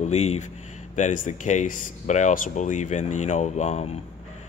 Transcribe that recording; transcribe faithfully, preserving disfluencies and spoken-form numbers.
Believe that is the case, but I also believe in, you know, um,